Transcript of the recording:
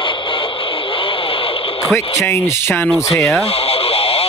Quick change channels here.